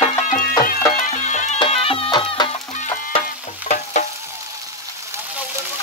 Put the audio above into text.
(no speech)